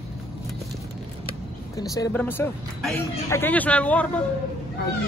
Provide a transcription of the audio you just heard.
Couldn't have said it better myself. Hey, can you get some water, bro?